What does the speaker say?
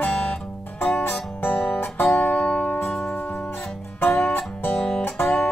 (no speech)